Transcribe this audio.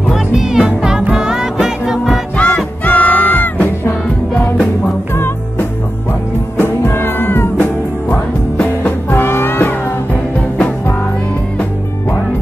คนที่ยังตามหาใครจะมาจัดการ ให้ฉันได้มีความสุขกับวันที่สวยงาม วันที่ฟ้าเป็นสดใส วัน